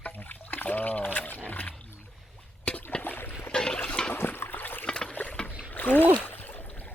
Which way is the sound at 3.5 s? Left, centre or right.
Centre.